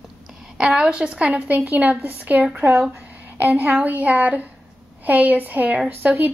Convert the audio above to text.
And I was just kind of thinking of the scarecrow and how he had hay as hair. So he